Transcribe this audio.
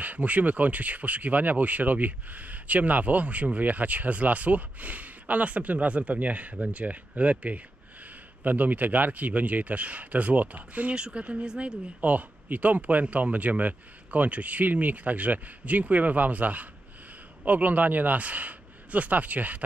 Musimy kończyć poszukiwania, bo już się robi ciemnawo. Musimy wyjechać z lasu, a następnym razem pewnie będzie lepiej. Będą mi te garki i będzie i też te złoto. Kto nie szuka, ten nie znajduje. O, i tą puentą będziemy kończyć filmik. Także dziękujemy Wam za oglądanie nas. Zostawcie